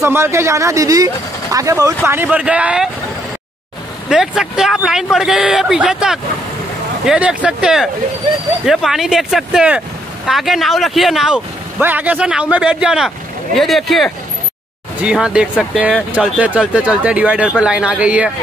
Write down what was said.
संभाल के जाना दीदी, आगे बहुत पानी भर गया है। देख सकते हैं आप, लाइन पड़ गई है पीछे तक। ये देख सकते हैं, ये पानी देख सकते हैं। आगे नाव रखी है, नाव भाई आगे से नाव में बैठ जाना। ये देखिए, जी हाँ देख सकते हैं, चलते चलते चलते डिवाइडर पर लाइन आ गई है।